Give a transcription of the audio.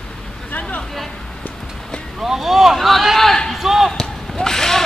Bravo. Yusuf.